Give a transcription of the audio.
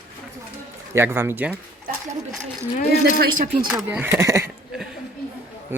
Jak wam idzie? Tak, ja robię równe 25 robię.